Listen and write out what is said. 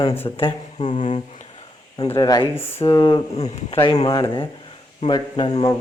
ಅನಿಸುತ್ತೆ. ಅಂದರೆ rice try ಮಾಡಿದೆ, ಬಟ್ ನನ್ನ.